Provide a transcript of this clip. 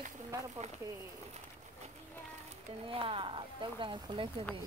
Primero porque tenía deuda en el colegio de